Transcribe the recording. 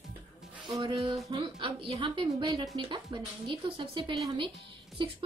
और हम अब यहाँ पे मोबाइल रखने का बनाएंगे। तो सबसे पहले हमें 6.